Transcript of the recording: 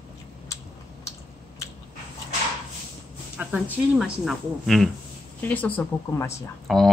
약간 칠리 맛이 나고 칠리 소스 볶음 맛이야.